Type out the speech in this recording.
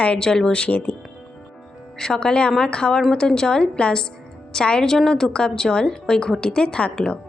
চায়ের জল বসিয়ে দিই। সকালে আমার খাওয়ার মতন জল প্লাস চায়ের জন্য 2 কাপ জল ওই ঘটিতে থাকলো।